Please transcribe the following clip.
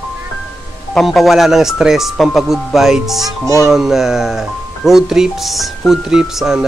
Pampawala ng stress, pampa-good vibes, more on road trips, food trips, and